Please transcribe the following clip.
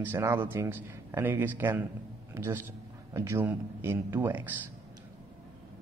And other things, and you guys can just zoom in 2x.